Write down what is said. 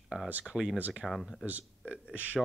as clean as I can, as sharp.